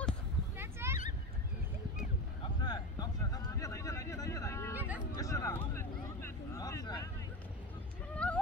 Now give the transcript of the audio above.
Dobrze, dobrze, dobrze. Nie daj, nie daj, nie daj, nie daj. Jeszcze raz. Dobrze.